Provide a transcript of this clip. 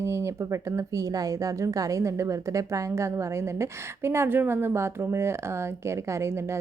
കഴിഞ്ഞപ്പോൾ പെട്ടെന്ന് ഫീലായത്. അർജുൻ കരയുന്നുണ്ട്, ബർത്ത്ഡേ പ്രാങ്കാന്ന് പറയുന്നുണ്ട്. പിന്നെ അർജുൻ വന്ന് ബാത്റൂമിൽ കയറി കരയുന്നുണ്ട്.